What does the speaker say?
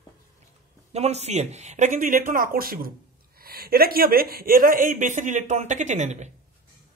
যেমন CN, এটা কিন্তু ইলেকট্রন আকর্ষী গ্রুপ। এটা কি হবে, এরা এই বেসের ইলেকট্রনটাকে টেনে নেবে।